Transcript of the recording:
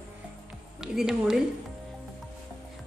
ഇതിന്റെ മുകളിൽ.